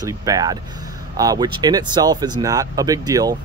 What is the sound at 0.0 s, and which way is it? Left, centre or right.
Speech, centre.